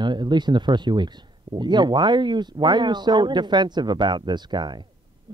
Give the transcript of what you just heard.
At least in the first few weeks. Yeah, why are you so defensive about this guy?